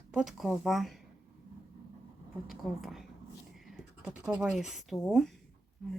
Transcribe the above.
Podkowa. Podkowa. Podkowa jest tu. Ale